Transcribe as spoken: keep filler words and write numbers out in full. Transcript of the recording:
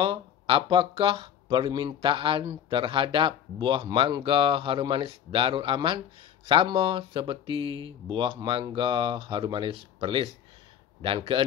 Apakah permintaan terhadap buah mangga Harumanis Darul Aman sama seperti buah mangga Harumanis Perlis? Dan keenam,